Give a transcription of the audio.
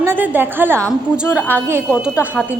আপনাদের দেখালাম পুজোর আগে কতটা হাতি।